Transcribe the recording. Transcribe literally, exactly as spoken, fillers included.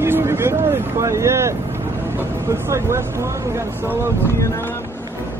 Pretty good. Quite yet. Looks like West one, we got a solo teeing up.